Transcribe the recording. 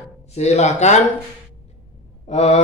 Silahkan.